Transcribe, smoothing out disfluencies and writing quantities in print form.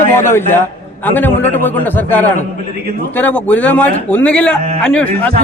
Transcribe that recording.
ബോധമില്ല. അങ്ങനെ മുന്നോട്ട് പോയിക്കൊണ്ട സർക്കാരാണ്. ഉത്തരവ് ഗുരുതരമായിട്ട് ഒന്നുകിൽ അന്വേഷണം.